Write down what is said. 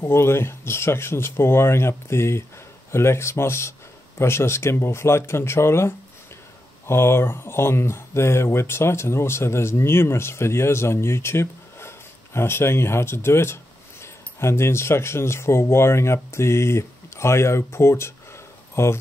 All the instructions for wiring up the Alexmos brushless gimbal flight controller are on their website, and also there's numerous videos on YouTube showing you how to do it, and the instructions for wiring up the I/O port of